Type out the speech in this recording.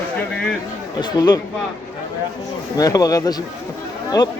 Hoş geldiniz. Hoş bulduk. Merhaba kardeşim. Hop.